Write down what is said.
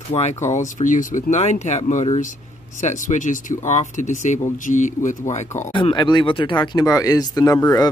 Y calls for use with 9-tap motors. Set switches to off to disable G with Y call. I believe what they're talking about is the number of